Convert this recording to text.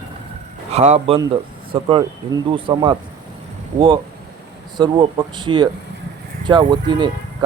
हा बंद सकळ हिंदू समाज व सर्व पक्षीयच्या वतीने.